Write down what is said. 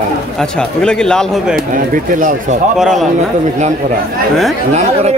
আচ্ছা, ওগুলো কি লাল হবে একদম? হ্যাঁ, ভিতরে লাল সব। কড়া লাল, না? নাম করা। হ্যাঁ, নাম করা।